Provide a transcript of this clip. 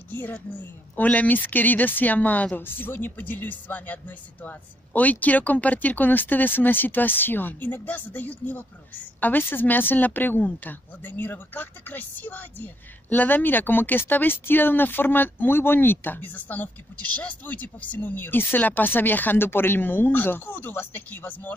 Hola, mis queridos y amados. Hoy quiero compartir con ustedes una situación. A veces me hacen la pregunta. Ladamira, como que está vestida de una forma muy bonita y se la pasa viajando por el mundo.